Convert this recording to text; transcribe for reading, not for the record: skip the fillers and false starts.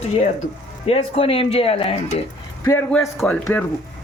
చేయొద్దు. వేసుకొని ఏం చేయాలి అంటే పెరుగు వేసుకోవాలి. పెరుగు.